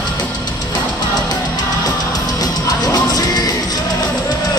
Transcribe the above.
Ať hoří.